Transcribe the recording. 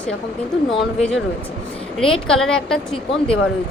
সেরকম কিন্তু নন ভেজও রয়েছে। রেড কালারের একটা ত্রিকোণ দেওয়া রয়েছে।